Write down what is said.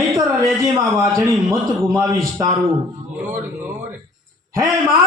નહીતર રેજેમાં વાચણી મત ગુમાવીશ તારું. હે મા.